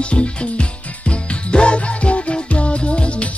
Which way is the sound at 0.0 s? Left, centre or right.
Left.